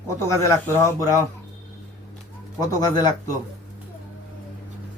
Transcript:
কত কাজে লাগতো রাও বুড়াও, কত কাজে লাগতো।